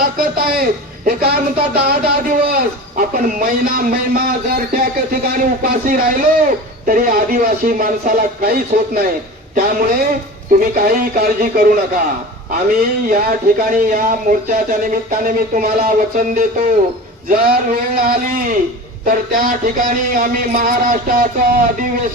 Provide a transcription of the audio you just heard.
ताकद आहे. हे काय म्हणतात, 10-10 दिवस, आपण महिना महिना जर त्या ठिकाणी उपाशी राहिलो तरी आदिवासी माणसाला काहीच होत नाही. त्यामुळे तुम्ही काही काळजी करू नका. आम्ही या ठिकाणी या मोर्चाच्या निमित्ताने मी तुम्हाला वचन देतो, जर वेळ आली तर त्या ठिकाणी आम्ही महाराष्ट्राचं अधिवेशन.